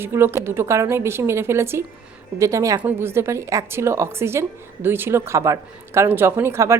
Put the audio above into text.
ফিশগুলোকে দুটো কারণেই বেশি মেরে ফেলেছি, যেটা আমি এখন বুঝতে পারি। এক ছিল অক্সিজেন, দুই ছিল খাবার। কারণ যখনই খাবার